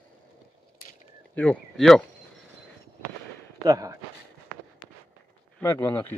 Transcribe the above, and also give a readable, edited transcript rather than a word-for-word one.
Jó, jó. Tehát megvan a kis.